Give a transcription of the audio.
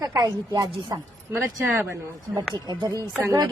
का काय घेते आजी, सांग. मला चहा बनवा. बरं, ठीक आहे, तरी सगळं.